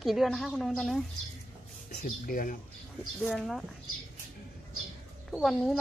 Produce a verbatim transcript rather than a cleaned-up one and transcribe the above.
กี่เดือนนะคะคุณลุงตอนนี้ สิบเดือนครับ สิบเดือนละ ทุกวันนี้